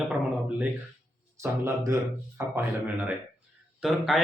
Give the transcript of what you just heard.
प्रमाणात आपल्याला एक चांगला दर हा पाहायला मिळणार आहे. तर काय?